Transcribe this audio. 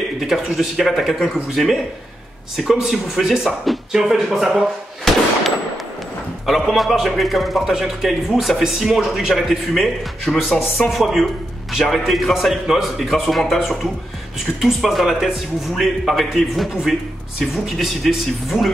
Des cartouches de cigarettes à quelqu'un que vous aimez, c'est comme si vous faisiez ça. Tiens, en fait, j'ai pensé à quoi? Alors pour ma part, j'aimerais quand même partager un truc avec vous. Ça fait 6 mois aujourd'hui que j'ai arrêté de fumer. Je me sens 100 fois mieux. J'ai arrêté grâce à l'hypnose et grâce au mental surtout. Parce que tout se passe dans la tête. Si vous voulez arrêter, vous pouvez. C'est vous qui décidez, c'est vous le